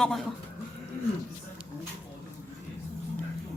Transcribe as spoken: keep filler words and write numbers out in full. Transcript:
먹어 이거.